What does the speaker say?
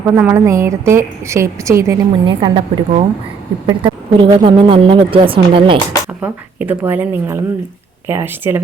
അപ്പോൾ നമ്മൾ നേരത്തെ ഷേപ്പ് ചെയ്തതിന് മുന്നേ കണ്ട പുരുകവും ഇപ്പോഴത്തെ പുരുകവും തമ്മിൽ നല്ല വ്യത്യാസമുണ്ടല്ലേ? അപ്പോൾ ഇതുപോലെ നിങ്ങളും ക്യാഷ് ചിലവ്.